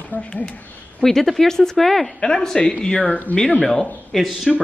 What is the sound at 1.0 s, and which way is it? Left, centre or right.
A woman's voice, centre.